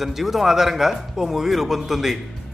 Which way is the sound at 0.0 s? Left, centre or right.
Centre.